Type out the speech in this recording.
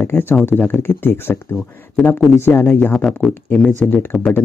रखा है, चाहो तो जाकर के देख सकते हो। Then आपको नीचे आना है, यहाँ पे आपको एक इमेज जनरेट का बटन।